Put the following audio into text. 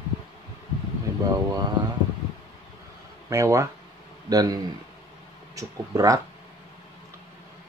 Ini bawah mewah dan cukup berat.